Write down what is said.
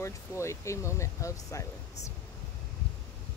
George Floyd a moment of silence.